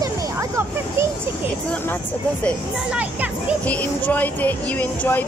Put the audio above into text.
Me, I got 15 tickets. It doesn't matter, does it? No, like, that's 15. He enjoyed it, you enjoyed